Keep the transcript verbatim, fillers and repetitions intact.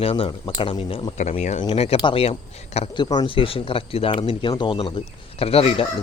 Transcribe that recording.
എന്നാണ്. മക്കടമീന, മക്കടമിയ അങ്ങനെയൊക്കെ പറയാം. Correct pronunciation correct ഇതാണെന്ന് എനിക്കാണ് തോന്നുന്നത്. കറക്റ്റ് അറിയില്ല.